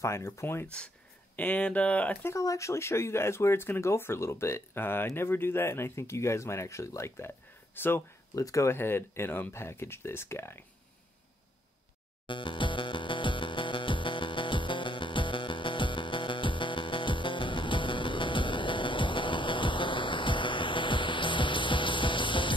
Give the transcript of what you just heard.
Finer points. And I think I'll actually show you guys where it's going to go for a little bit. I never do that, and I think you guys might actually like that. So let's go ahead and unpackage this guy.